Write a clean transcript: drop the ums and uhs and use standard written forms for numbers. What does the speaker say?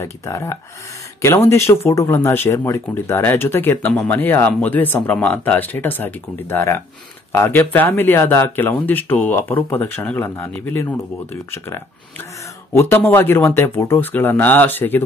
ಆಗಿದ್ದಾರೆ. ಕೆಲವೊಂದಿಷ್ಟು ಫೋಟೋಗಳನ್ನ ಶೇರ್ ಮಾಡಿಕೊಂಡಿದ್ದಾರೆ. ಜೊತೆಗೆ ನಮ್ಮ ಮನೆಯ ಮದುವೆ ಸಂಭ್ರಮ ಅಂತ ಸ್ಟೇಟಸ್ ಹಾಕಿಕೊಂಡಿದ್ದಾರೆ. ಹಾಗೆ ಫ್ಯಾಮಿಲಿಯಾದ ಕೆಲವೊಂದಿಷ್ಟು ಅಪರೂಪದ ಕ್ಷಣಗಳನ್ನ ನೀವಿಲ್ಲಿ ನೋಡಬಹುದು ವೀಕ್ಷಕರೇ. ಉತ್ತಮವಾಗಿರುವಂತೆ ಫೋಟೋಸ್ಗಳನ್ನ ತೆಗೆದು.